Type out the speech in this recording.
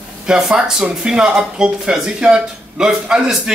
Per Fax und Fingerabdruck versichert, läuft alles.